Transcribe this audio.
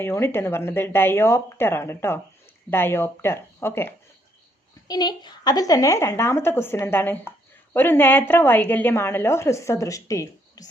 Unit എന്ന് പറയുന്നത് dioptre ആണ് കേട്ടോ, ഡയോപ്റ്റർ. ഓക്കെ, ഇനി അതിൽ തന്നെ രണ്ടാമത്തെ ക്വസ്റ്റ്യൻ എന്താണ്? ഒരു നേത്ര വൈകല്യമാണല്ലോ ഹ്രസ്വദൃഷ്ടി.